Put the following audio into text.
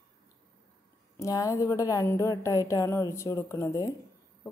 ഞാനിതിവിടെ 2 വട്ടമായിട്ടാണ് ഒഴിച്ചു കൊടുക്കുന്നത്.